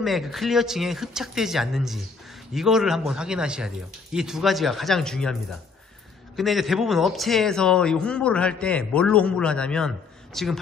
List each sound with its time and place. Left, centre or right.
0.0 s a man's voice: centre